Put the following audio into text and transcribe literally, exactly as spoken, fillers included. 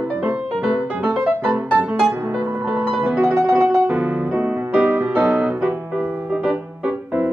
(no speech)